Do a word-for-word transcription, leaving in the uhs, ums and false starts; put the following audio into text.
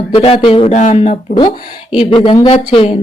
వద్దురా దేవుడా అన్నప్పుడు ఈ విధంగా చేయండి.